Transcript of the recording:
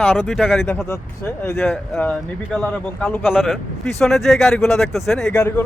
আরো দুইটা গাড়ি দেখা যাচ্ছে, এই যে নেভি কালার এবং কালো কালারের। পিছনে যে গাড়িগুলো দেখতেছেন এই গাড়িগুলো।